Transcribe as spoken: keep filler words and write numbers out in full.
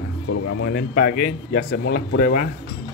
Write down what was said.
Colocamos el empaque y hacemos las pruebas.